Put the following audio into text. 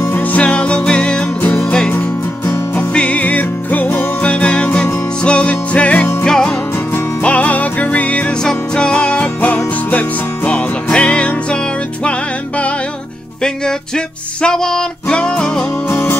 Shallow in the lake, our feet are cooling and we slowly take our margaritas up to our parched lips while our hands are entwined by our fingertips. I wanna go.